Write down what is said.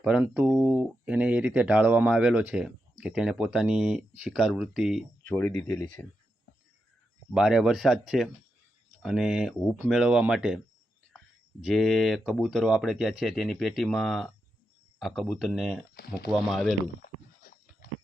પરંતુ એને એ રીતે ઢાળવામાં આવેલો છે કે તેણે પોતાની શિકાર વૃત્તિ છોડી દીધેલી છે. બારે વરસાદ છે અને હૂંફ મેળવવા માટે જે કબૂતરો આપણે ત્યાં છે તેની પેટીમાં આ કબૂતરને મૂકવામાં આવેલું.